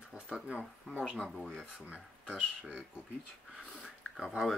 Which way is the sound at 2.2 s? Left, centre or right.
Centre.